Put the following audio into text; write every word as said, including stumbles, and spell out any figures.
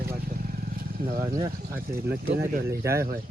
પાછો નવા ને આ નક્કી ના કે લઈ જાય હોય.